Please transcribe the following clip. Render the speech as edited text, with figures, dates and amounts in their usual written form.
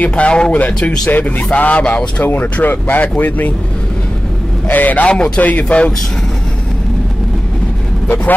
Of power with that 275. I was towing a truck back with me. And I'm going to tell you folks, the